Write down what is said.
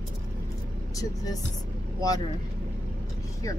To this water here.